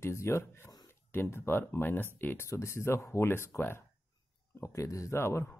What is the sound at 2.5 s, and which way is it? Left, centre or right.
Speech, left.